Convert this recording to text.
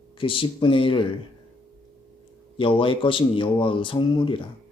그 10분의 1을 여호와의 것이니 여호와의 성물이라.